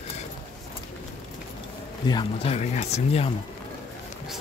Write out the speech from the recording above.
Andiamo, dai ragazzi, andiamo.